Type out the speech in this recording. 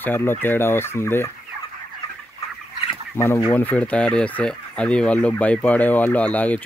లో తేడా వస్తుంది. మనం ఓన్ ఫీడ్ తయారు చేస్తే అది వాళ్ళు భయపడే వాళ్ళు అలాగే.